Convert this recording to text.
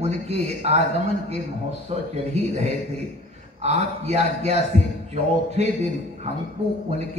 उनके आगमन के महोत्सव चल ही रहे थे। आपकी आज्ञा से चौथे दिन हमको उनके।